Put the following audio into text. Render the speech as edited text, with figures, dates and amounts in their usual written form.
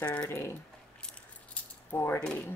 30, 40.